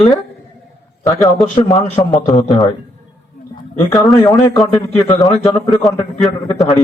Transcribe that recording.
তাকে অবশ্যই মানসম্মত হতে হয়। এই কারণেই অনেক কন্টেন্ট ক্রিয়েটর, অনেক জনপ্রিয় কন্টেন্ট ক্রিয়েটর কিন্তু হারিয়ে।